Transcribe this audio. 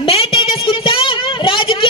मैं तेजस गुप्ता, राजकीय।